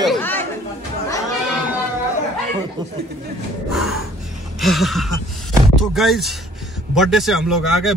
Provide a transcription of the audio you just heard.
तो guys birthday से हम लोग आ गए।